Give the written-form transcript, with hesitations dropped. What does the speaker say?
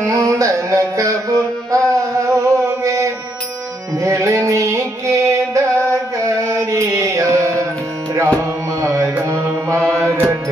नंदन कब आओगे भिलनी के डगरिया, रामा रामा।